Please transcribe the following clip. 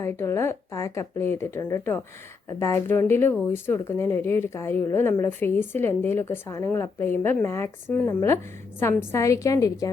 ആയിട്ടുള്ള pack apply ചെയ്തിട്ടുണ്ട് കേട്ടോ. ബാക്ക്ഗ്രൗണ്ടിൽ വോയിസ് കൊടുക്കുന്നതിന് ഒരേ ഒരു കാര്യമുള്ളൂ, നമ്മുടെ ഫേസിൽ എന്തെങ്കിലുമൊക്കെ സാധനങ്ങൾ അപ്ലൈ ചെയ്യുമ്പോൾ മാക്സിമം നമ്മൾ സംസാരിക്കാണ്ടിരിക്കാൻ.